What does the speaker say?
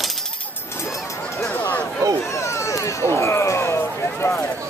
Oh. Oh. Good try.